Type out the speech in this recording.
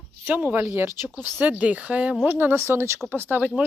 В цьому вольєрчику все дихає, можна на сонечко поставити, можна.